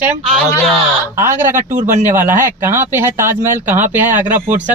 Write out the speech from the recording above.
Time? Agra. Agra का tour बनने वाला है। कहाँ पे है ताजमहल, कहाँ पे है आगरा फोर्ट, सब।